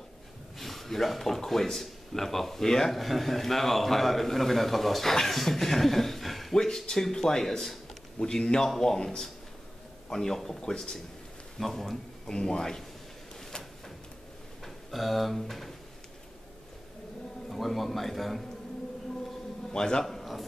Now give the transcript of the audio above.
You're at a pub quiz. Never. Yeah? Never. We've not been at a pub last few days. Which two players would you not want on your pub quiz team? Not one. And why? I wouldn't want Matty Bone. Why is that? I